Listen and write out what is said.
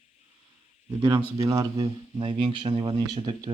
Wybieram sobie larwy największe, najładniejsze, te, które